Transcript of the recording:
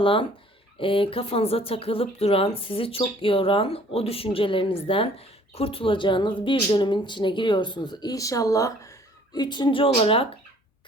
Kafanıza takılıp duran, sizi çok yoran o düşüncelerinizden kurtulacağınız bir dönemin içine giriyorsunuz İnşallah. Üçüncü olarak